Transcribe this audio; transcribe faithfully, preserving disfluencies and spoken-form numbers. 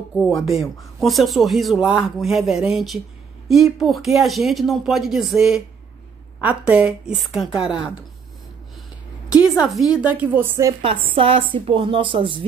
Abel, com seu sorriso largo, irreverente, e porque a gente não pode dizer até escancarado. Quis a vida que você passasse por nossas vidas.